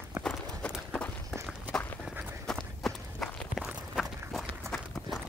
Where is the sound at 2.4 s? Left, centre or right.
Centre.